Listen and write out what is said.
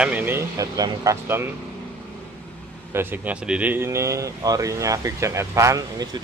Ini headlamp custom basicnya sendiri, ini orinya Vixion Advan. Ini sudah.